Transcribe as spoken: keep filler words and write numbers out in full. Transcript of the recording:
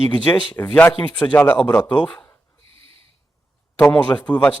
I gdzieś w jakimś przedziale obrotów to może wpływać.